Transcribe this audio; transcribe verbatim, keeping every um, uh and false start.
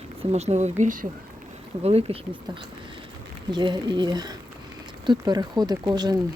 Це, можливо, в більших, великих містах є. І тут переходи кожен.